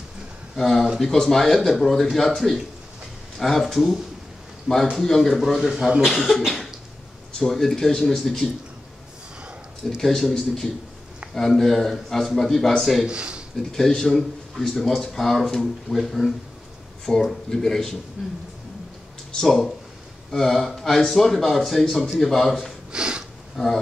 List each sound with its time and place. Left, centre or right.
0.6 s speech: centre
5.3 s speech: centre
9.8 s speech: centre
13.0 s speech: centre
13.6 s speech: centre
18.2 s a man's voice: centre
19.4 s speech: centre
22.9 s a sound: centre
23.5 s speech: centre